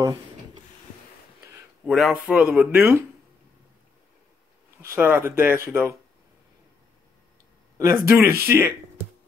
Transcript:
Without further ado, shout out to Dashie though. Let's do this shit.